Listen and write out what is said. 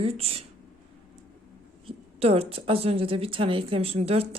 3, 4. Az önce de bir tane eklemişim. 4.